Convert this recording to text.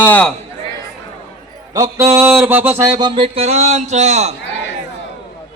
Doctor Babasaheb आंबेडकरांचा.